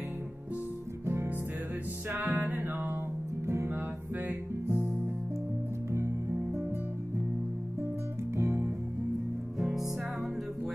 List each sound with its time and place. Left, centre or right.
1.0 s music: right
2.0 s music: right
3.4 s music: right
5.9 s music: right
8.4 s music: right